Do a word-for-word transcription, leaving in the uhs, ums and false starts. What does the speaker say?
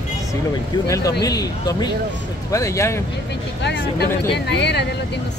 Siglo veintiuno. En el dos mil, dos mil, puede ya en el veinticuatro, estamos ya en la era de los dinosaurios.